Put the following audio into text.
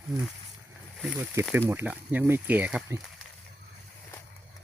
นึกว่าเก็บไปหมดแล้ว ยังไม่แก่ครับนี่